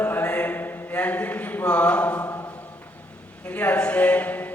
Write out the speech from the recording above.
અને પેનની કિંમત કેટલી આવશે?